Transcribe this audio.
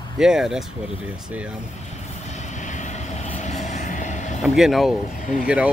Yeah, that's what it is. See, I'm getting old. When you get old.